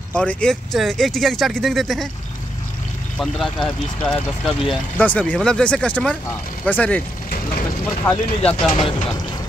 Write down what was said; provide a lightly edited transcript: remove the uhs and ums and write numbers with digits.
और एक टिकिया की चाट कितने की देते हैं? 15 का है, 20 का है, 10 का भी है। 10 का भी है, मतलब जैसे कस्टमर वैसा रेट। मतलब कस्टमर खाली नहीं जाता हमारे दुकान पे।